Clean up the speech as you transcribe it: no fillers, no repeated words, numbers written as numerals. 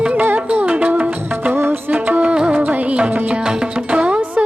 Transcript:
ఉన్నప్పుడు కోసుకోవయ్యా. కోసు.